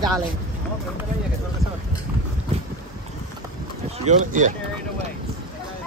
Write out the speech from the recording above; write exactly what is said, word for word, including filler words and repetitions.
Darling. You got it? Yeah.